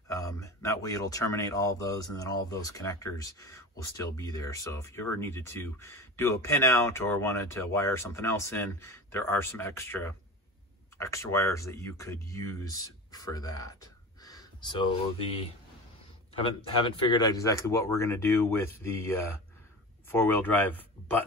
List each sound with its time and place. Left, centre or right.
0.1 s speech: centre